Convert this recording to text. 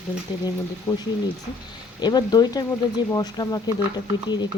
ধরে তেলের মধ্যে কষিয়ে নিয়েছি। এবার দইটার মধ্যে যে মশলা মাখিয়ে দইটা ফেটিয়ে রেখে।